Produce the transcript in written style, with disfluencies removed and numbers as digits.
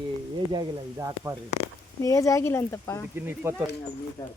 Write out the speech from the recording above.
Age ಆಗಿಲ್ಲ, ಇದು ಹಾಕ್ಬಾರ್ದು. ಏಜ್ ಆಗಿಲ್ಲ ಅಂತಪ್ಪ. ಇದಕ್ಕಿನ್ನು 20 ಮೀಟರ್.